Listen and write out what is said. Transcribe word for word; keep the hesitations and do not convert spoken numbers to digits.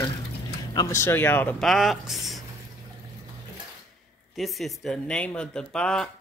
I'm gonna show y'all the box. This is the name of the box.